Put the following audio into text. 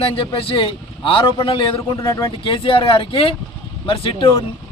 అని చెప్పేసి ఆరోపణలు ఎదుర్కొంటున్నటువంటి కేసీఆర్ గారికి మరి సిట్టు.